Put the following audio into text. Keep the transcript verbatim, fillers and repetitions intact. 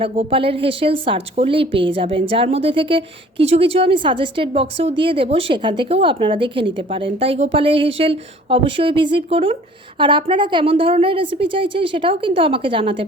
গোপালের হেসেল সার্চ করলেই পেয়ে যাবেন, যার মধ্যে থেকে কিছু কিছু আমি সাজেস্টেড বক্সেও দিয়ে দেবো, সেখান থেকেও আপনারা দেখে নিতে পারেন। তাই গোপালের হেসেল অবশ্যই ভিজিট করুন। আর আপনারা কেমন ধরনের রেসিপি চাইছেন সেটাও কিন্তু আমাকে জানাতে।